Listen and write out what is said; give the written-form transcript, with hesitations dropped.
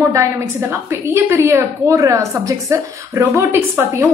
Dynamics, இதெல்லாம் பெரிய பெரிய core subjects. Robotics பத்தியும்.